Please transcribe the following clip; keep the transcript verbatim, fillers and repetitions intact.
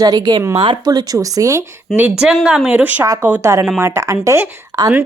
జరిగే మార్పులు చూసి నిజంగా మీరు షాక్ అవుతారనమాట. అంటే అంత.